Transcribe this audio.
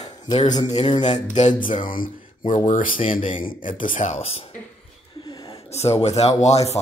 There's an internet dead zone where we're standing at this house. So without Wi-Fi,